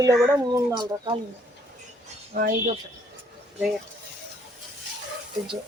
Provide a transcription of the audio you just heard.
ఇందులో కూడా 3-4 రకాలు ఉన్నాయి. ఇది ఒకటి రేర్ ఫ్రిడ్జ్.